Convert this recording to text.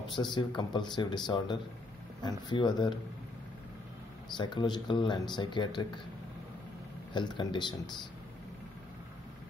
Obsessive compulsive disorder and few other psychological and psychiatric health conditions.